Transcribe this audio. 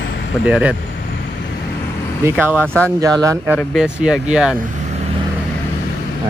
Berderet di kawasan Jalan RB Siagian.